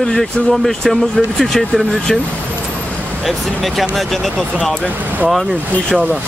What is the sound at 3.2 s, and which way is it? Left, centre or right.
Speech, centre.